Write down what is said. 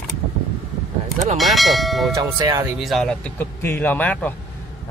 Đấy, rất là mát rồi, ngồi trong xe thì bây giờ là cực kỳ là mát rồi.